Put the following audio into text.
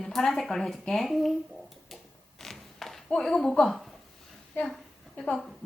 파란 색깔로 해줄게. 응. 어, 이거 뭘까? 야, 이거.